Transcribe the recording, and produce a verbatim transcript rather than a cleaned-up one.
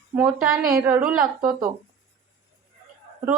मोठ्याने रडू लागतो तो.